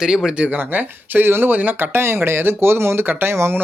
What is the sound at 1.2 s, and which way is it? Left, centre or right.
Speech, right.